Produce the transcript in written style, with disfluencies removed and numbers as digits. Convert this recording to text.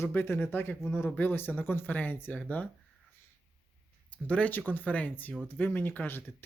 Робити не так, як воно робилося на конференціях. Да? До речі, конференції. От ви мені кажете,